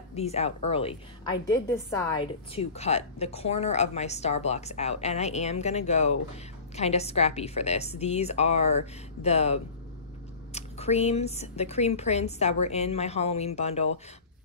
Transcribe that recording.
These out early. I did decide to cut the corner of my Starblox out, and I am gonna go kind of scrappy for this. These are the creams, the cream prints that were in my Halloween bundle.